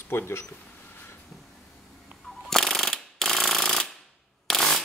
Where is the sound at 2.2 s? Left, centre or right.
Centre.